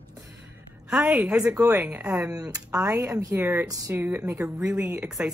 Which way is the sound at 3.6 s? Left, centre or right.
Right.